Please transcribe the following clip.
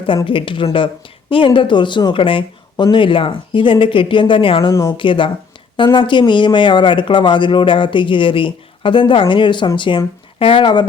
താൻ കേട്ടിട്ടുണ്ട്. നീ എന്താ തുറച്ചു നോക്കണേ? ഒന്നുമില്ല, ഇതെന്റെ കെട്ടിയോൻ തന്നെയാണോ നോക്കിയതാ. നന്നാക്കിയ മീനുമായി അവർ അടുക്കള വാതിലൂടെ അകത്തേക്ക് കയറി. അതെന്താ അങ്ങനെയൊരു സംശയം? അയാൾ അവരുടെ